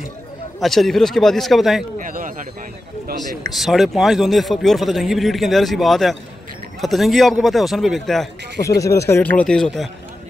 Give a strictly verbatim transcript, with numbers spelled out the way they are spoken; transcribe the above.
अच्छा जी, फिर उसके बाद इसका बताएं। साढ़े पाँच दोंदे, प्योर फतेहजंगी ब्रीड के अंदर सी बात है। फतेहजंगी आपको पता है हुसन पे बिकता है, उस वजह से फिर इसका रेट थोड़ा तेज़ होता है।